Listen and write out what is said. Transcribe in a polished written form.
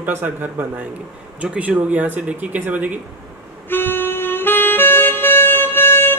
छोटा सा घर बनाएंगे, जो कि शुरू होगी यहाँ से। देखिए कैसे बजेगी।